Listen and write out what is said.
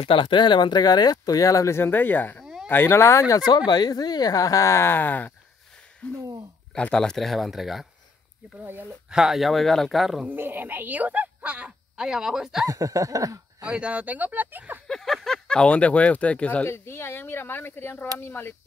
Hasta las 3 se le va a entregar esto, ya es la aflicción de ella. Ahí no la daña el sol, va, ahí sí. Jaja. No. Hasta las 3 se va a entregar. Yo pero allá lo... Ja, ya voy a llegar al carro. Míreme ahí usted. Ja, ahí abajo está. Ahorita no tengo platita. ¿A dónde fue usted que salió? Aquel día allá en Miramar me querían robar mi maletita.